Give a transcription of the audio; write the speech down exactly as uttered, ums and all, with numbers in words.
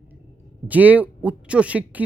যে উচ্চশিক্ষিত।